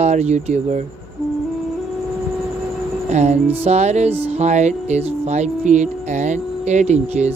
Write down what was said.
YouTuber. And Cyrus' height is 5 feet and 8 inches.